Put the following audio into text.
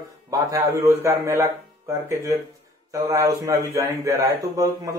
बात है। अभी रोजगार मेला करके जो चल रहा है उसमें अभी ज्वाइनिंग दे रहा है, तो बहुत।